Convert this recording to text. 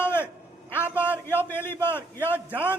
આવે, આ બાર યા પેલી બાર યા જ્યાં.